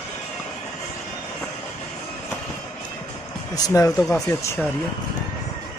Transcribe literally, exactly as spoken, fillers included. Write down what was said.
Smell तो काफ़ी अच्छी आ रही है।